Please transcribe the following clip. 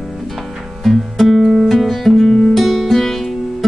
(no speech)